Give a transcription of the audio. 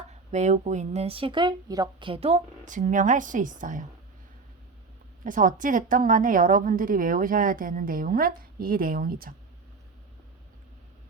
외우고 있는 식을 이렇게도 증명할 수 있어요. 그래서 어찌 됐던 간에 여러분들이 외우셔야 되는 내용은 이 내용이죠.